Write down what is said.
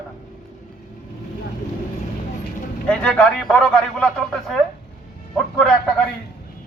এই যে গাড়ি, বড় গাড়িগুলা চলতেছে, হুট করে একটা গাড়ি।